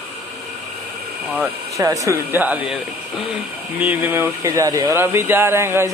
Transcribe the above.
और अच्छा जा रही है, नींद में उठ के जा रही है। और अभी जा रहे हैं गाइस।